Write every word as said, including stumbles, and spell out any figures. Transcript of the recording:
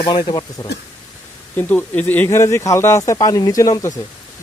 বানাইতে পারতেছে না। কিন্তু এই যে এইখানে যে খালটা আছে পানি নিচে নামতেছে।